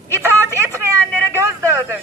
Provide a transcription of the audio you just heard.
İtaat etmeyenlere gözdağıdır.